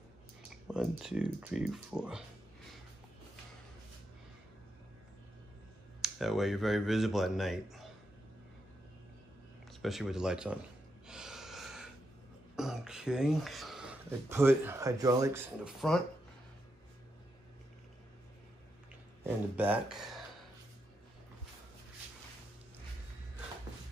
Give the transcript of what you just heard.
1, 2, 3, 4. That way you're very visible at night, especially with the lights on. Okay, I put hydraulics in the front and the back.